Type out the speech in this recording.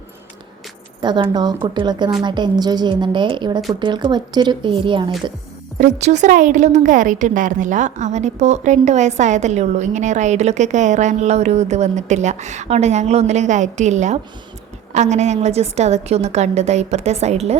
ഇതാ കണ്ടോ, കുട്ടികളൊക്കെ നന്നായിട്ട് എൻജോയ് ചെയ്യുന്നുണ്ട്. ഇവിടെ കുട്ടികൾക്ക് പറ്റിയൊരു ഏരിയ ആണിത്. റിച്ചൂസ് റൈഡിലൊന്നും കയറിയിട്ടുണ്ടായിരുന്നില്ല. അവനിപ്പോൾ 2 വയസ്സായതല്ലേ ഉള്ളൂ. ഇങ്ങനെ റൈഡിലൊക്കെ കയറാനുള്ള ഒരു ഇത് വന്നിട്ടില്ല. അതുകൊണ്ട് ഞങ്ങളൊന്നിലും കയറ്റിയില്ല. അങ്ങനെ ഞങ്ങൾ ജസ്റ്റ് അതൊക്കെ ഒന്ന് കണ്ടത്. ഇപ്പുറത്തെ സൈഡിൽ.